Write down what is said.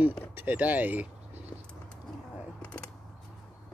Today. No.